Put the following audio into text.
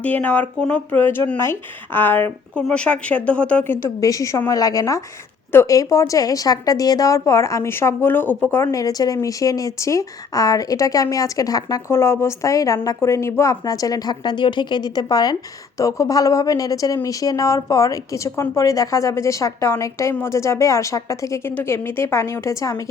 দিয়ে নেওয়ার কোনো প্রয়োজন নাই। আর কুমড়ো শাক সেদ্ধ হতেও কিন্তু বেশি সময় লাগে না। তো এই পর্যায়ে শাকটা দিয়ে দেওয়ার পর আমি সবগুলো উপকরণ নেড়েচেড়ে মিশিয়ে নিচ্ছি। আর এটাকে আমি আজকে ঢাকনা খোলা অবস্থায় রান্না করে নিব। আপনারা চাইলে ঢাকনা দিয়েও ঢেকে দিতে পারেন। তো খুব ভালোভাবে নেড়েচেড়ে মিশিয়ে নেওয়ার পর কিছুক্ষণ পরেই দেখা যাবে যে শাকটা অনেকটাই মজে যাবে। আর শাকটা থেকে কিন্তু এমনিতেই পানি উঠেছে। আমি।